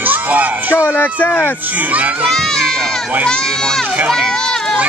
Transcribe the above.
Splash. Go, Alexis! 2, Natalie Padilla, YMCA of Orange County.